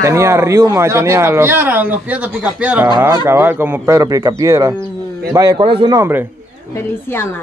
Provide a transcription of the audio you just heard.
Tenía riuma y tenía los pies de Picapiedra. Ajá, cabal, como Pedro Picapiedra. Vaya, ¿cuál es su nombre? Feliciana.